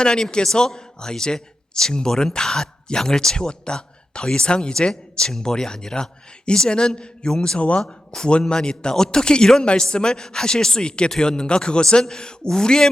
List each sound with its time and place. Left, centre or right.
0.0 s a man's voice: centre
7.6 s a man's voice: left